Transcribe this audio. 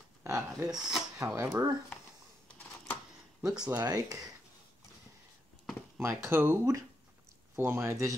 This, however, looks like my code for my digital.